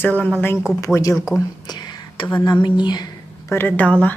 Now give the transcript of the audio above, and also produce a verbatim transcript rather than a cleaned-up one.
Маленьку поділку, то вона мені передала.